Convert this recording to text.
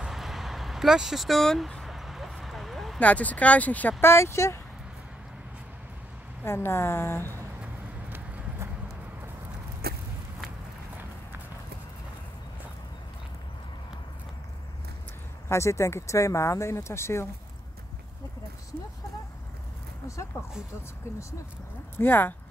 Plasjes doen. Nou, het is een kruising Chapijtje. En hij zit denk ik 2 maanden in het asiel. Lekker even snuffelen. Dat is ook wel goed dat ze kunnen snuffelen. Ja.